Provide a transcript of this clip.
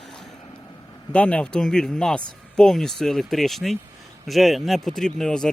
Даний автомобіль у нас повністю електричний, вже не потрібно його.